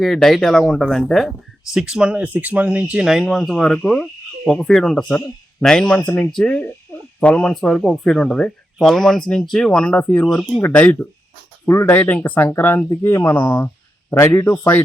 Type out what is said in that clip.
Diet ఎలా ఉంటుందంటే 6 months నుంచి 9 మంత్స్ వరకు ఒక ఫీడ్ ఉంటుంది సార్. 9 మంత్స్ నుంచి 12 మంత్స్ వరకు ఒక ఫీడ్ ఉంటుంది. 12 మంత్స్ నుంచి 1.5 ఇయర్ వరకు ఇంకా diet, full diet. ఇంకా సంక్రాంతికి మనం ready to fight.